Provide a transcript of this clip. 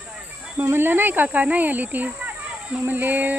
मग म्हणलं, नाही काका, नाही आली ती. मग म्हणले.